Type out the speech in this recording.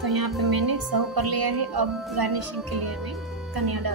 तो यहाँ पे मैंने सर्व कर लिया है। अब गार्निशिंग के लिए मैं धनिया डाल।